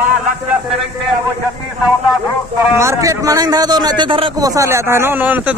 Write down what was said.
ᱞᱟᱠᱪᱟᱨ ᱥᱮᱨᱮᱧ ᱛᱮ ᱟᱵᱚ ᱡᱟᱹᱛᱤ ᱥᱟᱶᱛᱟ ᱫᱩᱲᱩᱵ ᱢᱟᱨᱠᱮᱴ ᱢᱟᱲᱟᱝ ᱫᱷᱟᱣ ᱫᱚ ᱱᱚᱛᱮ ᱫᱷᱟᱨᱟ ᱠᱚ ᱵᱚᱥᱟᱣ ᱞᱮᱫ ᱛᱟᱦᱮᱱᱚᱜ, ᱱᱚᱜᱼᱚ ᱱᱚᱛᱮ᱾